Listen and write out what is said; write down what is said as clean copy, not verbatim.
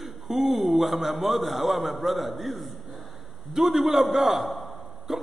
Who are my mother? Who are my brother? This do the will of God. Come.